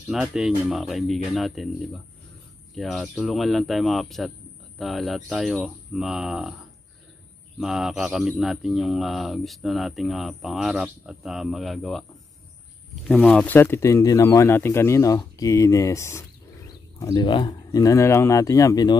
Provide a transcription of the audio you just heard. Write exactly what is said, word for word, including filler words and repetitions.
Natin, yung mga kaibigan natin, di ba? Kaya tulungan lang tayo mga kapsat at uh, lahat tayo ma makakamit natin yung uh, gusto nating uh, pangarap at uh, magagawa. Yung mga kapsat, ito yung dinamuhan natin kanina, oh, kinis. O, di ba? Inano lang natin yan, binu